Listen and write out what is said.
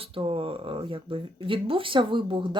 Якби відбувся вибух, да.